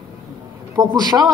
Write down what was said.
Pokušava.